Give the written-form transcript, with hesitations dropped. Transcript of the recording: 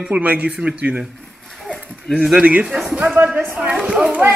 Pull my gift from between. This is daddy gift? What about this one? Oh, wait.